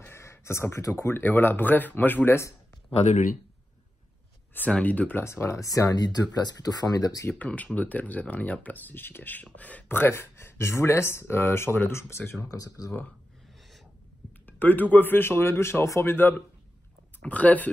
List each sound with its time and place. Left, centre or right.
0.2 s a sound: left
0.9 s speech: left
1.2 s speech: left
4.6 s speech: left
5.2 s speech: left
5.6 s speech: left
7.4 s speech: left
9.8 s speech: left
12.4 s speech: left
14.4 s speech: left
17.3 s speech: left